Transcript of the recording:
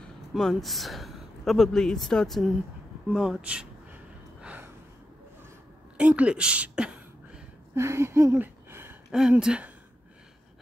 Months. Probably it starts in March. English. And.